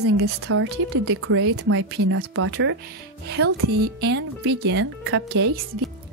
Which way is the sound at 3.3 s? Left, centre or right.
Right.